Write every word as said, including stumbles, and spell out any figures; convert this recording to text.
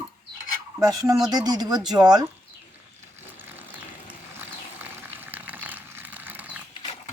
বেসনের মধ্যে দিয়ে দিব জল।